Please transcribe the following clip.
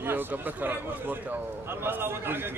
Iyo gabdho kale oo isboorti oo.